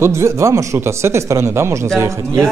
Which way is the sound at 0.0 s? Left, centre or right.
Right.